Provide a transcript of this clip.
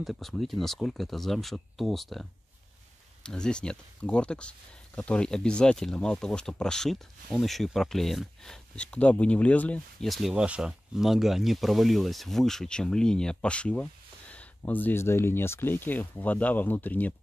Посмотрите, насколько эта замша толстая. Здесь нет. Гортекс, который обязательно, мало того, что прошит, он еще и проклеен. То есть куда бы ни влезли, если ваша нога не провалилась выше, чем линия пошива, вот здесь, да, линия склейки, вода вовнутрь не